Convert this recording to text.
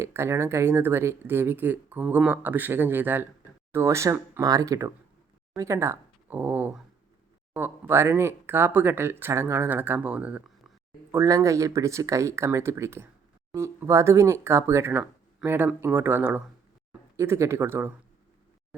കല്യാണം കഴിയുന്നത് വരെ ദേവിക്ക് കുങ്കുമ അഭിഷേകം ചെയ്താൽ ദോഷം മാറിക്കിട്ടും. വിഷമിക്കണ്ട. ഓ, വരന് കാപ്പ് കെട്ടൽ ചടങ്ങാണ് നടക്കാൻ പോകുന്നത്. ഉള്ളം കയ്യിൽ പിടിച്ച് കൈ കമിഴ്ത്തി പിടിക്ക്. ഇനി വധുവിന് കാപ്പ് കെട്ടണം. മേഡം ഇങ്ങോട്ട് വന്നോളൂ, ഇത് കെട്ടിക്കൊടുത്തോളൂ.